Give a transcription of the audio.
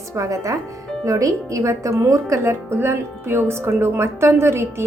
ಸ್ವಾಗತ. ನೋಡಿ, ಇವತ್ತು ಮೂರು ಕಲರ್ ಉಲ್ಲನ್ ಉಪಯೋಗಿಸ್ಕೊಂಡು ಮತ್ತೊಂದು ರೀತಿಯ.